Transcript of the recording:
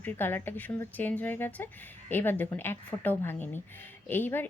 রুটির কালারটা কি সুন্দর চেঞ্জ হয়ে গেছে। এইবার দেখুন এক ফোঁটাও ভাঙেনি। এইবার।